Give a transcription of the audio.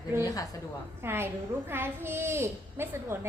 เดี๋ยวนี้ค่ะสะดวก ใช่หรือลูกค้าที่ไม่สะดวกใน